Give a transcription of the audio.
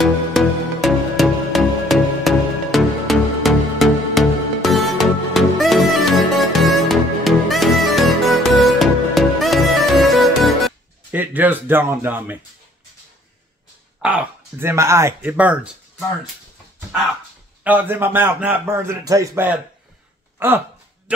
It just dawned on me. Oh, it's in my eye. It burns. Burns. Ah. Oh, it's in my mouth. Now it burns and it tastes bad. Oh.